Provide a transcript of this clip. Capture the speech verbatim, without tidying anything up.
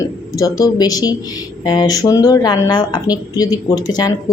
যত বেশি সুন্দর রান্না আপনি একটু যদি করতে চান।